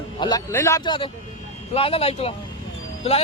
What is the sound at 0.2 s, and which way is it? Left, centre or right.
A man's voice, centre.